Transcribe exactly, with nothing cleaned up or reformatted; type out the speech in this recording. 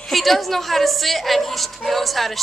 He does know how to sit and he knows how to.